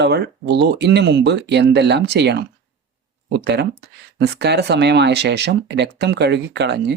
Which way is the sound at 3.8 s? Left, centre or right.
Right.